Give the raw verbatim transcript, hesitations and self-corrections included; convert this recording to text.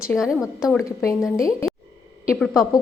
మంచిగానే మొత్తం ఉడికిపోయిందండి. ఇప్పుడు పప్పు.